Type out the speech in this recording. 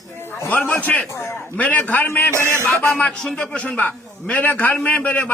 বর বলছে, মেরে ঘর মে মেরে বাবা মা, সুন্দর করে শুনবা, মেরে ঘর মে মেরে।